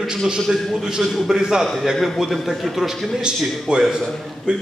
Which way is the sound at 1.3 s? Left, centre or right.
Centre.